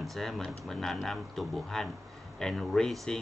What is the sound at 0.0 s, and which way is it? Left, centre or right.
Speech, centre.